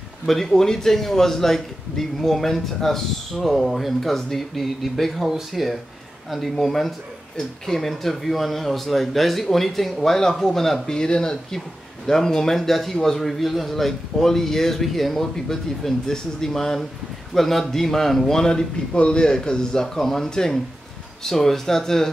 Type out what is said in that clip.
But the only thing was like the moment I saw him, because the big house here, and the moment it came into view, and I was like, that's the only thing. While at home and I bathed and I keep that moment that he was revealed, I was like, all the years we hear about people thieving, this is the man. Well, not the man, one of the people there, because it's a common thing. So it's that.